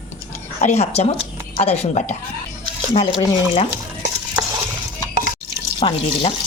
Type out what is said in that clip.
আর এই হাফ চামচ আদা রসুন বাটা। ভালো করে নেড়ে নিলাম, পানি দিয়ে দিলাম।